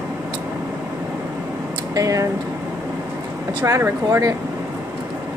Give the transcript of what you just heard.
And I try to record it.